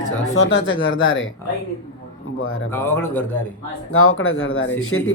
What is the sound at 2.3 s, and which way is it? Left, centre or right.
Speech, left.